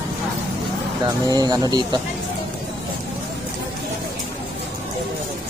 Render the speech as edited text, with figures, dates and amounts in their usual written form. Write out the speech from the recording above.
Daming ano dito.